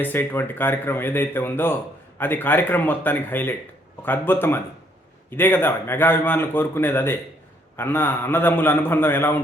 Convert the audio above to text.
చేసేటువంటి కార్యక్రమం ఏదైతే ఉందో అది కార్యక్రమం మొత్తానికి హైలైట్, ఒక అద్భుతం అది. ఇదే కదా మెగా అభిమానులు కోరుకునేది, అదే అన్నదమ్ముల అనుబంధం ఎలా.